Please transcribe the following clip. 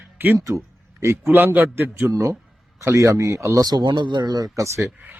কিন্তু এই কুলাঙ্গারদের জন্য খালি আমি আল্লাহ সুবহানাহু ওয়া তাআলার কাছে